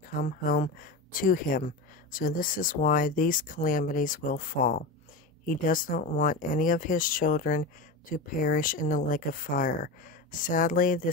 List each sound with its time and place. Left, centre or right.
0.2 s speech: left